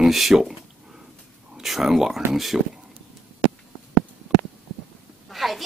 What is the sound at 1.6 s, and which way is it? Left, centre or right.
Speech, centre.